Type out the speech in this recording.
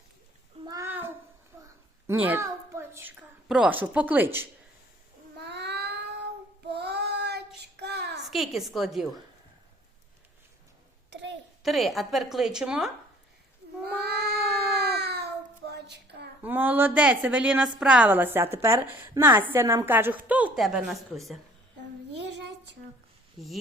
Мавпа. Ні. Мавпочка. Прошу, поклич. Мавпочка. Скільки складів? Три. Три. А тепер кличемо. Мавпочка. Молодець, Евеліна справилася. А тепер Настя нам каже, хто в тебе, Настуся? Їжачок.